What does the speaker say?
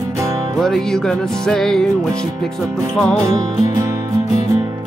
What are you gonna say when she picks up the phone?